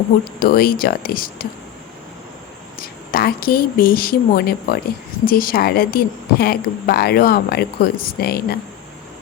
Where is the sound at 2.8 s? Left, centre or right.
Left.